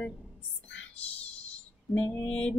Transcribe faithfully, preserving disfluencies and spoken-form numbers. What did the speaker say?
Splash made.